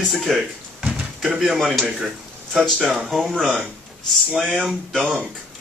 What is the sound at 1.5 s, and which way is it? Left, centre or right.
Speech, centre.